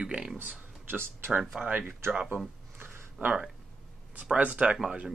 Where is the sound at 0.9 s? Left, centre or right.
Right.